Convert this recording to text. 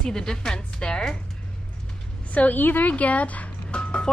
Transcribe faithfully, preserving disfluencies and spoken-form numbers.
See the difference there? So either get